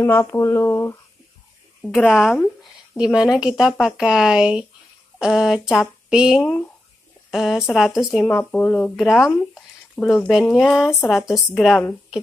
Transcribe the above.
50 gram, dimana kita pakai caping 150 gram, Blue Band-nya 100 gram.